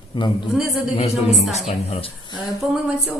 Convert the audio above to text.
В незадовільному стані. Гаразд. Помимо цього,